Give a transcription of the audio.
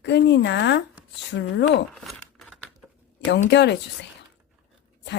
끈이나 줄로 연결해 주세요. 자,